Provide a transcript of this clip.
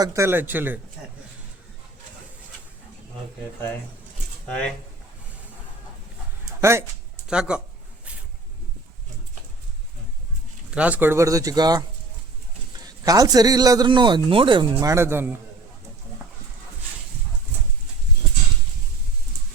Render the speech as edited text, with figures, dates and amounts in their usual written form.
ಆಗ್ತಾ ಇಲ್ಲ actually. Okay, fine, fine. High, ಸಾಕು, ತ್ರಾಸ್ ಕೊಡ್ಬಾರ್ದು ಚಿಕ್ಕ. ಕಾಲ್ ಸರಿ ಇಲ್ಲಾದ್ರೂ ನೋಡಿ ಅವ್ನು ಮಾಡೋದು ಅವ್ನು.